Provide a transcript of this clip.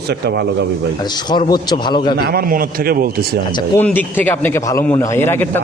একটা ভালো গাভী ভাই। আচ্ছা, সর্বোচ্চ ভালো গাভী। আমার মনের থেকে বলতেছি আমি। আচ্ছা, কোন দিক থেকে আপনাকে ভালো মনে হয়? এর আগেরটা?